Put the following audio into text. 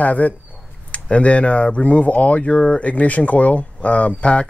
Have it, and then remove all your ignition coil pack.